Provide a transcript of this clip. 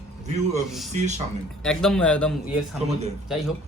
View সির সামনে, একদম একদম ইয়ে সামনে। সমুদ্রে। যাই হোক।